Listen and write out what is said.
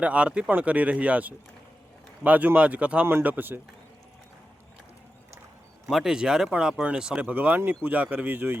આરતી પણ કરી રહ્યા છે. બાજુમાં જ કથા મંડપ છે. માટે જ્યારે પણ આપણને ભગવાનની પૂજા કરવી જોઈએ.